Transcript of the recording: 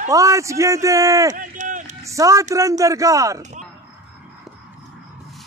5 गेंदे 7 रन दरकार।